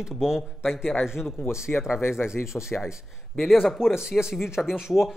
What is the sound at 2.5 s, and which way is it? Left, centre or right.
Speech, left.